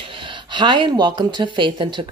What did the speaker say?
Hi, and welcome to Faith.